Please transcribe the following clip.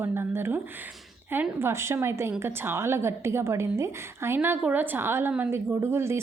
అందరూ. అండ్ వర్షం అయితే ఇంకా చాలా గట్టిగా పడింది. అయినా కూడా చాలామంది గొడుగులు.